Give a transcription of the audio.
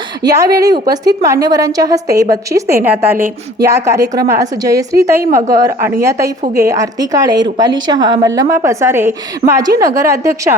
यावेळी उपस्थित मान्यवरांच्या हस्ते बक्षीस देण्यात आले. या कार्यक्रमास जयश्रीताई मगर, अनुयाताई फुगे, आरती काळे, रुपाली शहा, मल्लमा पसारे, माजी नगराध्यक्षा.